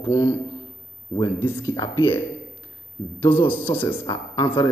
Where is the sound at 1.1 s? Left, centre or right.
Left.